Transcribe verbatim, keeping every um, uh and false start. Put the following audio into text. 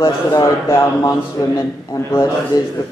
Blessed art thou amongst women, and blessed is the